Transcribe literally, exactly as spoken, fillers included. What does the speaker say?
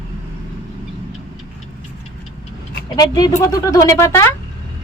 এবার দিয়ে দেবো দুটো ধনে পাতা।